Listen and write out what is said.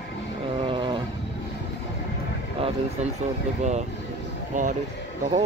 Having some sort of a party. The whole